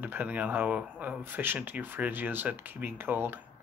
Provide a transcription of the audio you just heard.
Depending on how efficient your fridge is at keeping cold.